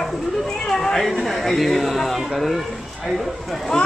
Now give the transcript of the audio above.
Ini angkara.